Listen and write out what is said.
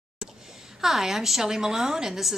Hi, I'm Shelly Malone, and this